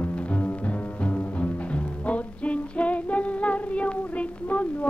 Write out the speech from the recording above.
Oggi c'è nell'aria un ritmo nuovo.